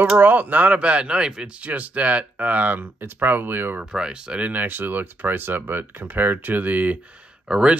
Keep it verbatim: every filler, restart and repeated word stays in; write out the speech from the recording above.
Overall, not a bad knife. It's just that um, it's probably overpriced. I didn't actually look the price up, but compared to the original,